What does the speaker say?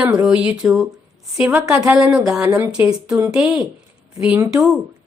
మ్రోయుచు శివకథలను గానం చేస్తుంటే వింటూ.